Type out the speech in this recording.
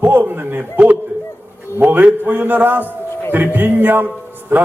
Повнені бути молитвою не раз, терпінням,